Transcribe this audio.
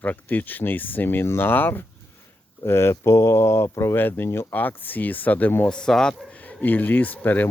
Практичний семінар по проведенню акції «Садимо сад і ліс перемоги».